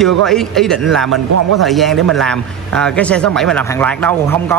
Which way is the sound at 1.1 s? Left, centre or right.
Right.